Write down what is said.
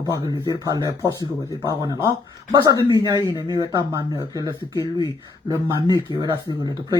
ပှၤကလုာ်သ့ၣ်တဖၣ်လၢဖီၣ်စုကဝဲၤသ့ၣ်တဖၣ်အဂီၢ်န့ၣ်လီၤ. ဘၣ်ဆၣ်တနံၤညါအံၤန့ၣ် မ့ၢ်ဝဲတၢ်မၤနၢၤအကျဲလၢသုးက့လွံၢ် လၢမၤန့ၢ်က့ၤဝဲဒၣ်သုးကလၢၤတဖျၢၣ်